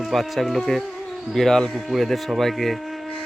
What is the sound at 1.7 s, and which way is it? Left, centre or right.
Speech, centre.